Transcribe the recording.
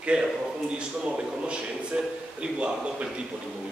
Che approfondiscono le conoscenze riguardo quel tipo di movimento.